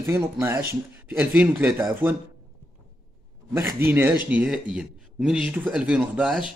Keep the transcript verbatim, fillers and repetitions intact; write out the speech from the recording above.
ألفين واثناش، في ألفين وثلاثة عفوا، ما خديناهاش نهائيا. ومن جيتو في ألفين وحداش.